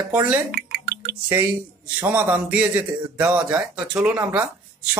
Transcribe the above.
পড়লে সেই সমাধান দিয়ে যেতে দেওয়া যায়। তো চলুন আমরা।